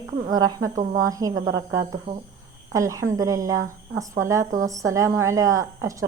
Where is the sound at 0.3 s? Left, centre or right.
Centre.